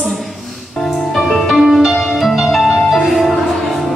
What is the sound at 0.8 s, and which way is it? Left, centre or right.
Music, centre.